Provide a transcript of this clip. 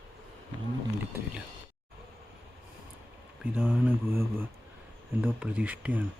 ഇല്ല. ഇതാണ് ഗുഹ. എന്തോ പ്രതിഷ്ഠയാണ്.